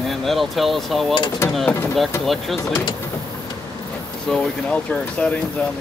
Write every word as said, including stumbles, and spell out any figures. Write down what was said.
And that'll tell us how well it's gonna conduct electricity. So we can alter our settings on